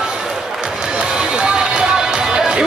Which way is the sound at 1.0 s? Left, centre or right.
Centre.